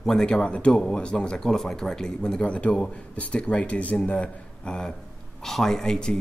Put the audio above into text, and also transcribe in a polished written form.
When they go out the door, as long as they're qualified correctly, when they go out the door, the stick rate is in the high 80s.